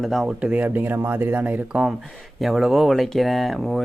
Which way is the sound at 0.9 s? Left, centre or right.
Right.